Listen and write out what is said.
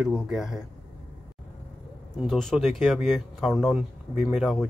शुरू हो गया है। दोस्तों देखिए, अब ये काउंटडाउन भी मेरा हो।